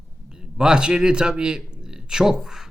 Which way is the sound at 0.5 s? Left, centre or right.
Centre.